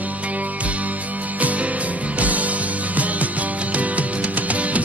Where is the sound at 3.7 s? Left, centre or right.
Right.